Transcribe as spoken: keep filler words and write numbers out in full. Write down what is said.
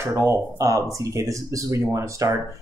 At all uh, with C D K, this, this is where you want to start.